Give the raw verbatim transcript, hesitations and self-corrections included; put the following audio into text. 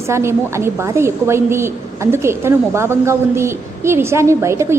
చేశానేమో అని బాధ ఎక్కువైంది. అందుకే తను ముభావంగా ఉంది. ఈ విషయాన్ని బయటకు.